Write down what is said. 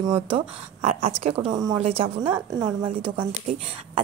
মতো। আর আজকে কোনো মলে যাব না, নর্মালি দোকান থেকেই।